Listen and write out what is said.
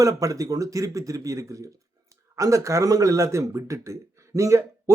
கேவலப்படுத்தி கொண்டு திருப்பி திருப்பி இருக்கிறீர்கள். அந்த கர்மங்கள் எல்லாத்தையும் விட்டுட்டு நீங்கள்